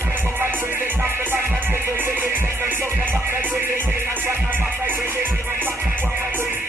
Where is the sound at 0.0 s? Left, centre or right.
Right.